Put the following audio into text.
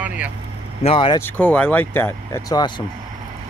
On here. No, that's cool. I like that. That's awesome.